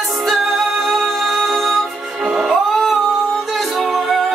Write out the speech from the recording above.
Of all this world.